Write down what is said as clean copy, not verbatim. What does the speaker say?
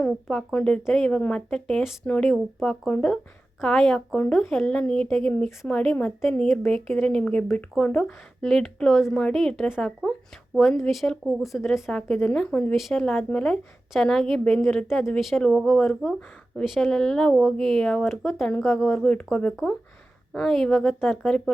ಉಪ್ಪು ಹಾಕ್ಕೊಂಡಿರ್ತೀರ. ಇವಾಗ ಮತ್ತೆ ಟೇಸ್ಟ್ ನೋಡಿ ಉಪ್ಪು ಹಾಕ್ಕೊಂಡು, ಕಾಯಿ ಹಾಕ್ಕೊಂಡು ಎಲ್ಲ ನೀಟಾಗಿ ಮಿಕ್ಸ್ ಮಾಡಿ, ಮತ್ತೆ ನೀರು ಬೇಕಿದ್ದರೆ ನಿಮಗೆ ಬಿಟ್ಕೊಂಡು ಲಿಡ್ ಕ್ಲೋಸ್ ಮಾಡಿ ಇಟ್ಟರೆ ಸಾಕು. ಒಂದು ವಿಷಲ್ ಕೂಗಿಸಿದ್ರೆ ಸಾಕು ಇದನ್ನು. ಒಂದು ವಿಷಲ್ ಆದಮೇಲೆ ಚೆನ್ನಾಗಿ ಬೆಂದಿರುತ್ತೆ. ಅದು ವಿಷಲ್ ಹೋಗೋವರೆಗೂ, ವಿಷಲೆಲ್ಲ ಹೋಗಿ ಆವರೆಗೂ ತಣ್ಣಗಾಗೋವರೆಗೂ ಇಟ್ಕೋಬೇಕು. ಇವಾಗ ತರಕಾರಿ.